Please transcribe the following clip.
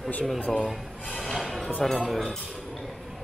보시면서 저 사람은.